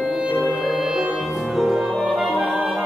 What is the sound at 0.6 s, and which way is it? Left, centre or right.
Music, centre.